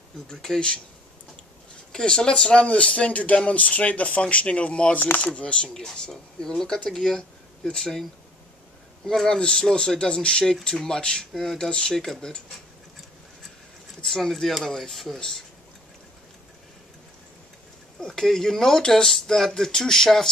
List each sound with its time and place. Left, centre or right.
0.3 s speech: centre
1.9 s speech: centre
5.7 s speech: centre
9.0 s speech: centre
14.0 s speech: centre
15.1 s speech: centre
18.0 s speech: centre